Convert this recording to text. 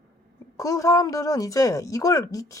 그 사람들은 이제 이걸 이